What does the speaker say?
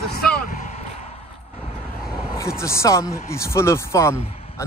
The sun! Because the sun is full of fun. And